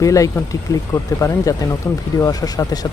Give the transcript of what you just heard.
Bell আইকনটি click করতে পারেন, যাতে নতুন ভিডিও আসার সাথে সাথে।